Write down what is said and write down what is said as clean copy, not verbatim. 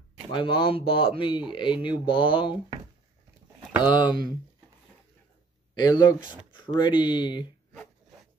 My mom bought me a new ball. It looks pretty.